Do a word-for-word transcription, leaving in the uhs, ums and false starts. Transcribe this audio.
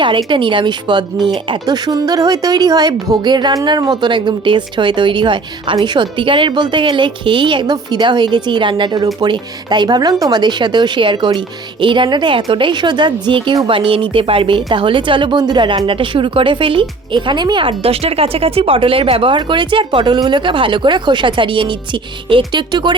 আরেকটা নিরামিষ পদ নিয়ে। এত সুন্দর হয়ে তৈরি হয়, ভোগের রান্নার মতন একদম টেস্ট হয়ে তৈরি হয়। আমি সত্যিকারের বলতে গেলে খেয়েই একদম ফিদা হয়ে গেছি এই রান্নাটার ওপরে, তাই ভাবলাম তোমাদের সাথেও শেয়ার করি। এই রান্নাটা এতটাই সোজা, যে কেউ বানিয়ে নিতে পারবে। তাহলে চলো বন্ধুরা, রান্নাটা শুরু করে ফেলি। এখানে আমি আট দশটার কাছাকাছি পটলের ব্যবহার করেছি, আর পটলগুলোকে ভালো করে খোসা ছাড়িয়ে নিচ্ছি একটু একটু করে।